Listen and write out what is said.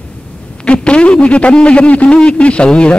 Cái tướng với cái tánh nó giống như cái núi cái sự gì đó.